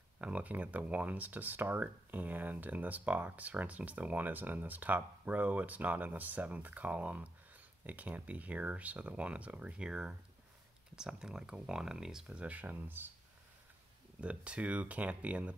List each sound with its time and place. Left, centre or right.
0.2 s speech: right
12.4 s speech: right
14.2 s speech: centre